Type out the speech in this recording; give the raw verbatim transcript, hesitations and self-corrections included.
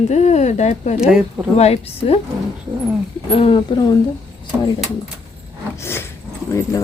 வந்து diaper, wipes, அப்புறம் வந்து, சாரி, இதில்.